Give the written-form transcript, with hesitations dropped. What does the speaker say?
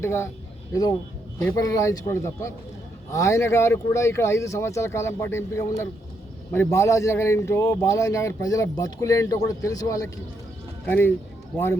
ఏదో పేపర్లు రాయించుకోవడం తప్ప ఆయన గారు కూడా ఇక్కడ 5 సంవత్సరాల కాలం పాటు ఎంపీగా ఉన్నారు. మరి బాలాజీ నగర్ ఏంటో, బాలాజీ నగర్ ప్రజల బతుకులేంటో కూడా తెలుసు వాళ్ళకి. కానీ వారు.